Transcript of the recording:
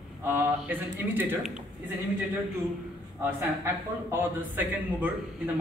Is an imitator to Apple or the second mover in the